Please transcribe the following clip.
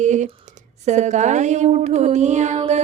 सकाळी उठून अंगण.